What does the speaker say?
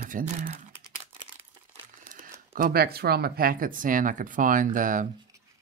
In there. Go back through all my packets and I could find the